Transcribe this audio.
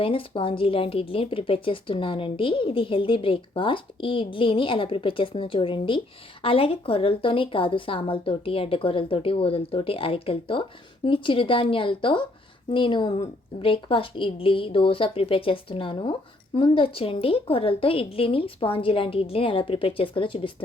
పైన స్పాంజీ లాంటి ఇడ్లీని ప్రిపేర్ చేస్తున్నానండి. ఇది హెల్దీ బ్రేక్ఫాస్ట్. ఈ ఇడ్లీని ఎలా ప్రిపేర్ చేస్తుందో చూడండి. అలాగే కొర్రలతోనే కాదు, సామలతోటి, అడ్డకొర్రలతోటి, ఊదలతోటి, అరికెలతో, ఈ చిరుధాన్యాలతో నేను బ్రేక్ఫాస్ట్ ఇడ్లీ, దోశ ప్రిపేర్ చేస్తున్నాను. ముందు వచ్చండి కొర్రలతో ఇడ్లీని, స్పాంజీ లాంటి ఇడ్లీని ఎలా ప్రిపేర్ చేసుకోవాలో చూపిస్తున్నాను.